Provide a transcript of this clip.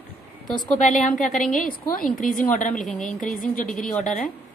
तो उसको पहले हम क्या करेंगे, इसको इंक्रीजिंग ऑर्डर में लिखेंगे। इंक्रीजिंग जो डिग्री ऑर्डर है।